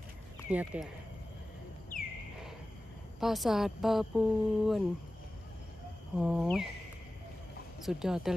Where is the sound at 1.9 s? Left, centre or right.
Left.